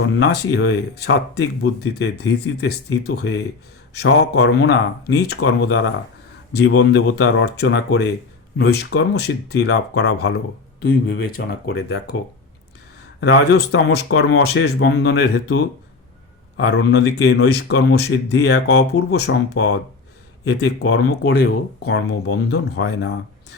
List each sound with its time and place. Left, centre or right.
0.0 s speech: left
13.1 s speech: left
16.6 s speech: left